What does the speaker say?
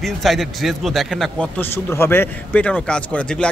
বিন সাইজের ড্রেসগুলো দেখেন না কত সুন্দর হবে পেটানো কাজ করে, যেগুলো।